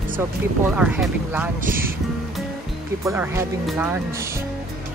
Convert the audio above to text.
So people are having lunch. People are having lunch.